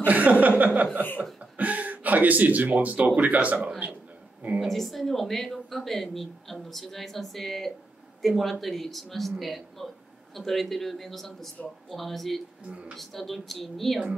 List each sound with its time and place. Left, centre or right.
0.0 s chuckle: right
1.4 s a sound: right
3.2 s speech: right
4.6 s speech: centre
12.6 s speech: right
12.9 s speech: centre